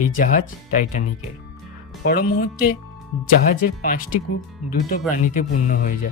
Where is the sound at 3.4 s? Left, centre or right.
Left.